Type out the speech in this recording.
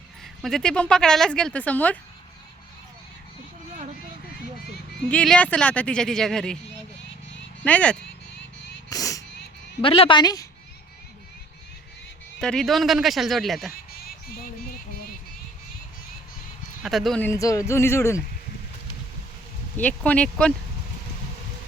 म्हणजे ते पण पकडायलाच गेलं समोर. गेले असेल आता तिच्या तिच्या घरी. नाही जात. भरलं पाणी? तर ही दोन गण कशाला जोडले आता? आता दोन्ही जोडून एक कोण एक कोण.